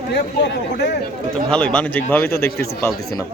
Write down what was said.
তো ভালোই বাণিজ্যিকভাবেই তো দেখতেছি পালতেছেন আপনি।